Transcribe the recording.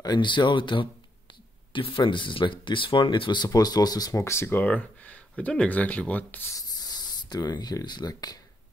And you see how different this is. Like this one, it was supposed to also smoke a cigar. I don't know exactly what it's doing here. It's like.